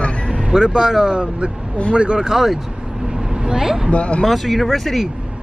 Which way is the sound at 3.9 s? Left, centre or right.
Left.